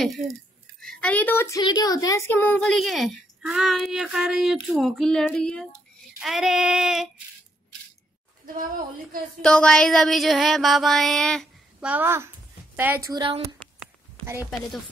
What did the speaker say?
अरे ये तो वो छिलके होते हैं इसके मूंगफली के। हाँ ये कह रही है चूहों की लड़ी है। अरे तो बाबा होली कैसी? तो गाइस अभी जो है बाबा आए हैं। बाबा पैर छू रहा हूँ। अरे पहले तो।